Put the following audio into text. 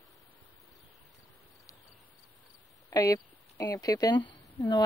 Are you pooping in the water?